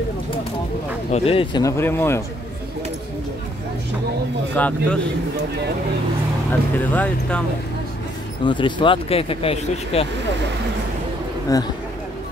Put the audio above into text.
Вот видите, напрямую. Кактус. Открывают там. Внутри сладкая какая штучка.